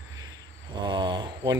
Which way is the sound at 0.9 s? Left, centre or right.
Centre.